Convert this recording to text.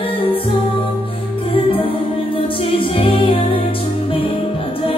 손 그댈 놓치지 않을 준비가.